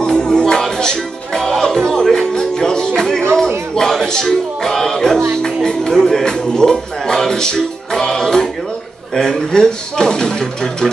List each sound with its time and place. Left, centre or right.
0.0 s music: centre
3.7 s a sound: centre
5.4 s music: centre
9.1 s speech: centre